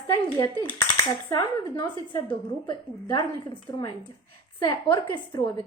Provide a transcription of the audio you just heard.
Кастаньєти так само відносяться до групи ударних інструментів. Це оркестрові.